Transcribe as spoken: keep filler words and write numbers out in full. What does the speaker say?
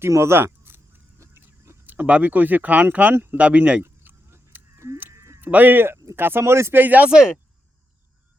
কি মজা! ভাবি কইছে খান খান, দাবি নাই। ভাই, কাঁচামরিচ পেঁয়াজ আছে?